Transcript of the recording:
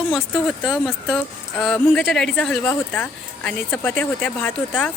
मस्त होतं, मस्त मुंगाच्या डाळीचा हलवा होता आणि चपात्या होत्या, भात होता.